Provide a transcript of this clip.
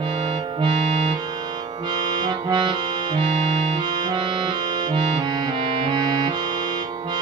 (no speech)